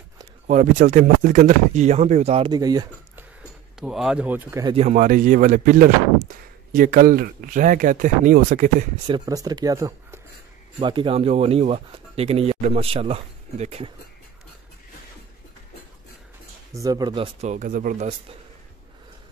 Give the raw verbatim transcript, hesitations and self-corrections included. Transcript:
और अभी चलते हैं मस्जिद के अंदर। ये यहाँ पे उतार दी गई है। तो आज हो चुका है जी हमारे ये वाले पिलर, ये कल रह गए थे, नहीं हो सके थे, सिर्फ प्लस्तर किया था, बाकी काम जो वो नहीं हुआ। लेकिन ये माशाल्लाह देखें ज़बरदस्त होगा, ज़बरदस्त।